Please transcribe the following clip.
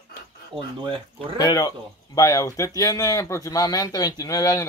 o no es correcto. Pero, vaya, usted tiene aproximadamente 29 años.